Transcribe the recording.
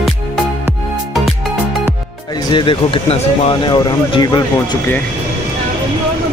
ये देखो कितना सामान है और हम जीबल पहुंच चुके हैं।